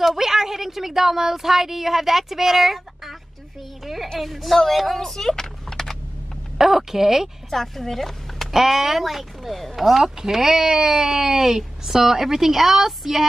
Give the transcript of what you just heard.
So we are heading to McDonald's. Heidi, you have the activator? I have activator and no, wait, let me see. Okay. It's activator. And white glue. Okay. So everything else you